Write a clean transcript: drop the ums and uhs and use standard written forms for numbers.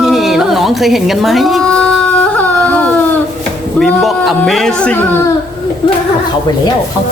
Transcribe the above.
น้องๆเคยเห็นกันไหม บีมบอก Amazing เข้าไปแล้วเข้า